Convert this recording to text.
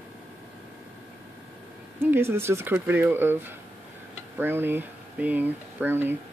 Okay, so this is just a quick video of Brownie being Brownie.